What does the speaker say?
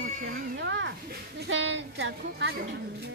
Thế chả khúc cá được.